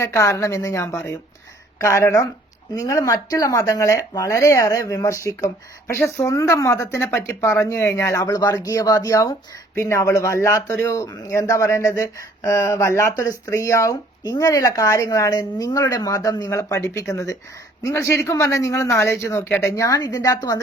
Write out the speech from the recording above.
കാരണമെന്ന് ഞാൻ പറയും. കാരണം നിങ്ങൾ മറ്റുള്ള മതങ്ങളെ വളരെയേറെ വിമർശിക്കും. പക്ഷെ സ്വന്തം മതത്തിനെ പറ്റി പറഞ്ഞു കഴിഞ്ഞാൽ അവൾ വർഗീയവാദിയാവും, പിന്നെ അവൾ വല്ലാത്തൊരു എന്താ പറയേണ്ടത്, വല്ലാത്തൊരു സ്ത്രീയാവും. ഇങ്ങനെയുള്ള കാര്യങ്ങളാണ് നിങ്ങളുടെ മതം നിങ്ങളെ പഠിപ്പിക്കുന്നത്. നിങ്ങൾ ശരിക്കും പറഞ്ഞാൽ നിങ്ങളൊന്ന് ആലോചിച്ച് നോക്കിയാട്ടെ, ഞാൻ ഇതിന്റെ അകത്ത് വന്ന്.